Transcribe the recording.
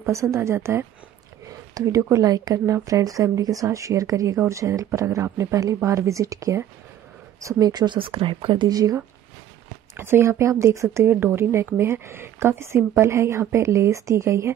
पसंद आ जाता है तो वीडियो को लाइक करना, फ्रेंड्स फैमिली के साथ शेयर करिएगा और चैनल पर अगर आपने पहली बार विजिट किया है so make sure subscribe कर दीजिएगा। सो यहाँ पे आप देख सकते हो डोरी नेक में है, काफ़ी सिंपल है, यहाँ पे लेस दी गई है।